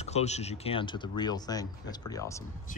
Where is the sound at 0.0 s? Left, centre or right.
Centre.